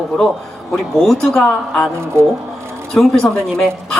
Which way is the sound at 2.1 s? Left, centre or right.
Right.